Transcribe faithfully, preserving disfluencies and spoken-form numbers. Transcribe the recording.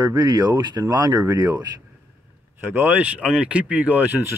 Videos than longer videos. So guys, I'm gonna keep you guys in